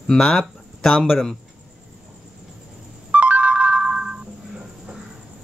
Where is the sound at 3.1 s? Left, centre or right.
Right.